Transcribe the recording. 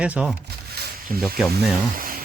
해서 지금 몇 개 없네요.